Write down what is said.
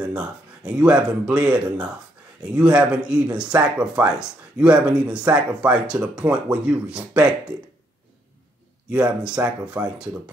Enough, and you haven't bled enough, and you haven't even sacrificed. You haven't even sacrificed to the point where you respect it. You haven't sacrificed to the